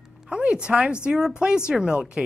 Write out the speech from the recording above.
How many times do you replace your milk